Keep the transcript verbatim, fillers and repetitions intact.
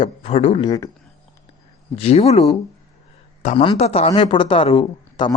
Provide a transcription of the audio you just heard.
ఎవ్వడూ లేడు. జీవులు తమంత తామే పుడతారు, తమ.